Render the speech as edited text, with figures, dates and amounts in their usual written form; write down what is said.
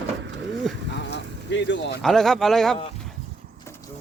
เอาพี่ดูก่อน เอาเลยครับเอาเลยครับ